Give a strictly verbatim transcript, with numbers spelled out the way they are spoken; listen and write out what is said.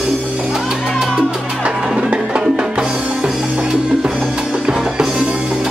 (no speech)